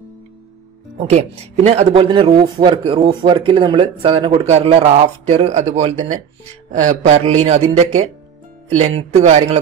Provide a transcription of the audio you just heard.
Okay, പിന്നെ അതുപോലെ തന്നെ റൂഫ് വർക്കിൽ നമ്മൾ സാധാരണ കൊടുക്കാറുള്ള റാഫ്റ്റർ, അതുപോലെ തന്നെ പെർലിൻ, അതിന്റെയൊക്കെ ലെങ്ത്ത് കാര്യങ്ങളൊക്കെ.